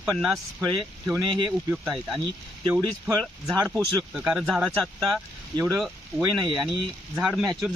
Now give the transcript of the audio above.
50 फळे ठेवणे हे उपयुक्त आहेत आणि तेवढीच फळ झाड पोसू शकतं, कारण झाडाचं आत्ता एवढं वय नाही आहे आणि झाड मॅच्युअर.